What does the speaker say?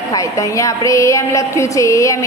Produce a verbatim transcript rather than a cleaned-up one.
લખાય. તો અહીંયા આપણે એએમ લખ્યું છે. એએમ.